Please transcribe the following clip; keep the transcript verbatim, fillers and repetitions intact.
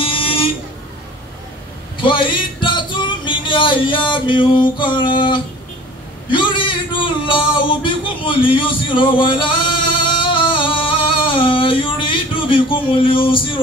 فعدة من أيام أخرى يريد الله بكم اليسر ولا يريد بكم العسر.